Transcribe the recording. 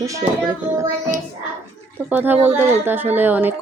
Share করে ফেললাম। তো কথা বলতে বলতে আসলে অনেক।